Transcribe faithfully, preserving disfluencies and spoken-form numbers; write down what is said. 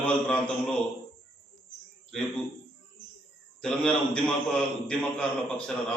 హైదరాబాద్ ప్రాంతంలో రేపు తెలంగాణ ఉద్యమ ఉద్యమకారుల పక్షాన.